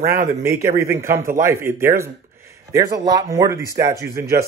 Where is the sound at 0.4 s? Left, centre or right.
Centre.